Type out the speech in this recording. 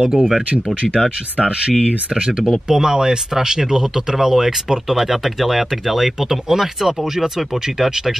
Logov Verčin počítač, starší, strašne to bolo pomalé, strašne dlho to trvalo exportovať a tak ďalej a tak ďalej. Potom ona chcela používať svoj počítač, takže